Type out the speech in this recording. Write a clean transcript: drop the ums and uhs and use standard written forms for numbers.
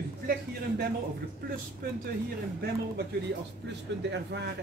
Plek hier in Bemmel, over de pluspunten hier in Bemmel, wat jullie als pluspunten ervaren.